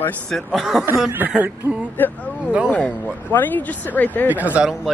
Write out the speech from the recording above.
I sit on the bird poop? Oh. No. Why don't you just sit right there? Because I don't like.